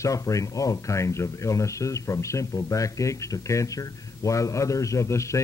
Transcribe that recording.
Suffering all kinds of illnesses from simple backaches to cancer, while others of the same.